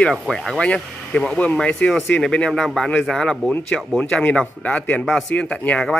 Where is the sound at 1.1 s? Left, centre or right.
Centre.